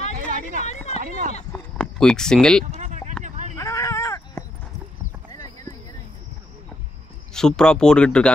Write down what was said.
Quick single. சூப்பராக போட்டுக்கிட்டு இருக்காங்க.